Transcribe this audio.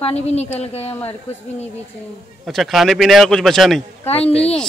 पानी भी निकल गए हमारे, कुछ भी नहीं बीचे। अच्छा, खाने पीने का कुछ बचा नहीं? कहीं नहीं है।